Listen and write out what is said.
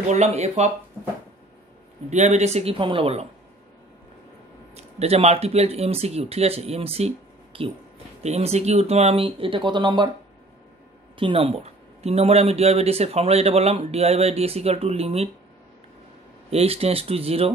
বললাম F of dy by ডিএক্সের key formula বললাম? এটা হচ্ছে মাল্টিপল এমসিকিউ, ঠিক আছে? এমসিকিউ। তো এমসিকিউ তোমার আমি এটা কত নম্বর? 3 নম্বর। 3 নম্বরে আমি ডিওয়াই বাই ডিএক্সের ফর্মুলা যেটা বললাম, dy by dx equal to limit h tends to 0।